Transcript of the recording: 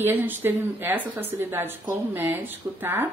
E a gente teve essa facilidade com o médico, tá?